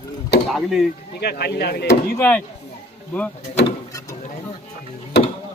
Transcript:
लागली. ठीक आहे, खाली लागले. ठीक आहे.